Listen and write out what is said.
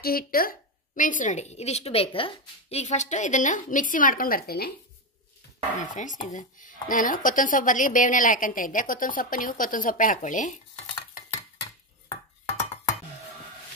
ಅಕ್ಕಿ ಹಿಟ್ಟು, ಮೆಣಸು ನೋಡಿ, ಇದಿಷ್ಟು ಬೇಕು. ಈಗ ಫಸ್ಟು ಇದನ್ನು ಮಿಕ್ಸಿ ಮಾಡ್ಕೊಂಡು ಬರ್ತೇನೆ ಫ್ರೆಂಡ್ಸ್. ಇದು ನಾನು ಕೊತ್ತಂಬರಿ ಸೊಪ್ಪು ಬದಲಿಗೆ ಬೇವಿನೆಲ್ಲ ಹಾಕಂತ ಇದ್ದೆ. ಕೊತ್ತಂಬರಿ ಸೊಪ್ಪು ನೀವು ಕೊತ್ತಂಬರಿ ಸೊಪ್ಪೇ ಹಾಕೊಳ್ಳಿ.